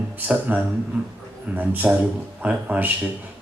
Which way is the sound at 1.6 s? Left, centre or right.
Right.